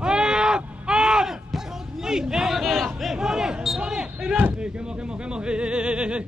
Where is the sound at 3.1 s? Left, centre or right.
Centre.